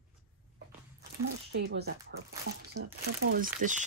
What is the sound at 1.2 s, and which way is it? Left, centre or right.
Speech, right.